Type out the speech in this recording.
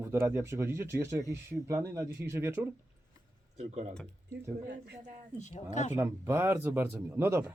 Do radia przychodzicie? Czy jeszcze jakieś plany na dzisiejszy wieczór? Tylko rady. Tylko. A to nam bardzo, bardzo miło. No dobra.